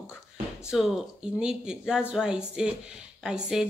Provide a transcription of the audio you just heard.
So you need, that's why I say.